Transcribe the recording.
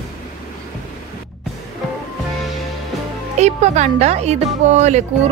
ഇപ്പോൾ കണ്ട ഇതുപോലെ.